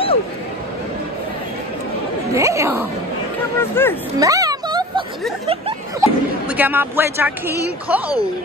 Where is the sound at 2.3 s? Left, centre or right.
Centre.